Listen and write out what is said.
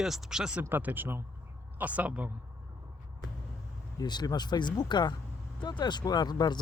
Jest przesympatyczną osobą. Jeśli masz Facebooka, to też bardzo.